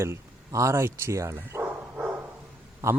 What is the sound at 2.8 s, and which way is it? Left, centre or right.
Speech, right.